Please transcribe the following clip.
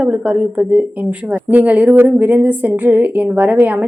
அவளுக்கு அறிவிப்பது என்று. நீங்கள் இருவரும் விரைந்து சென்று என் வரவை.